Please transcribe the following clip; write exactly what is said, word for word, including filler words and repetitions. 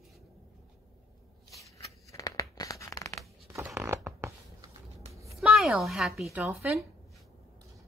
Smile, happy dolphin.